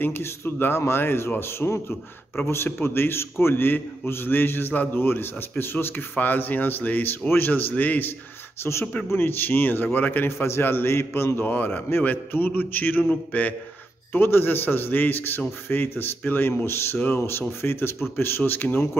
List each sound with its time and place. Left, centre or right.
0.2 s a man's voice: left
9.1 s a man's voice: left
10.4 s speech: left
11.4 s a man's voice: left
14.1 s a man's voice: left